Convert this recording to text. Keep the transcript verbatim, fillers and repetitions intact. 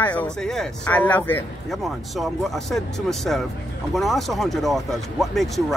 So I say yes. So, I love it. Yeah, man. So I'm go- I said to myself, I'm going to ask a hundred authors, what makes you write?